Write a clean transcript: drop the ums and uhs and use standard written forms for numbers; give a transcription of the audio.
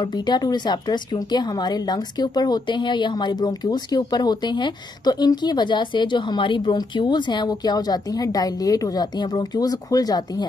और beta 2 receptors क्योंकि हमारे लंग्स के ऊपर होते हैं या हमारे ब्रोंक्यूल्स के ऊपर होते हैं, तो इनकी वजह से जो हमारी ब्रोंक्यूल्स हैं वो क्या हो जाती हैं, डायलेट हो जाती हैं, ब्रोंक्यूल्स खुल जाती हैं।